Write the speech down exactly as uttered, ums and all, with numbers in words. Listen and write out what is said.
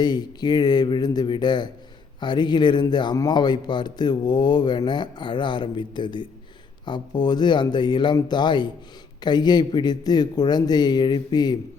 கீழே விழுந்துவிட அருகிலிருந்த அம்மாவை பார்த்து ஓவென அழ ஆரம்பித்தது. அப்போது அந்த இளம் தாய் கையை பிடித்து குழந்தையை எழுப்பி.